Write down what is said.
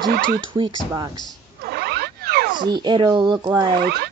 G2 Tweaks box. See, it'll look like